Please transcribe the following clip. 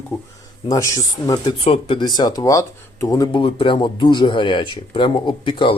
На 550 Вт, то вони були прямо дуже гарячі, прямо обпікали.